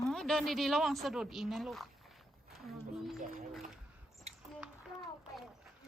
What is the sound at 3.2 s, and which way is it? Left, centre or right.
Speech, right.